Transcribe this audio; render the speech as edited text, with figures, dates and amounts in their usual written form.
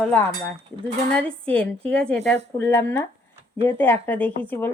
হলো আমার, দুজনারই সেম, ঠিক আছে? এটা আর খুললাম না, যেহেতু একটা দেখিয়েছি বলে।